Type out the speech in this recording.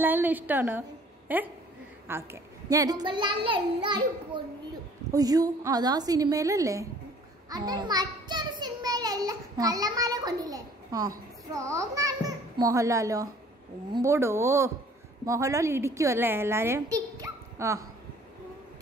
മോഹൻലാലിനെ ഇഷ്ടമാണോ? ഓക്കെ. ഞാൻ അയ്യോ, അതാ സിനിമയിലല്ലേ? മറ്റൊരു സിനിമയിലല്ല, കള്ളന്മാരെ കൊണ്ടില്ലേ? ആ, മോഹൻലാലോ? ഉമ്പോടോ, മോഹൻലാൽ ഇടിക്കുമല്ലേ എല്ലാരെയും? ആ.